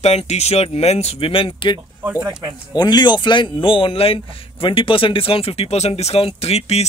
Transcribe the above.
Pant, T-shirt, men's, women, kid. All track pants. Only offline, no online. 20% discount, 50% discount, 3 piece.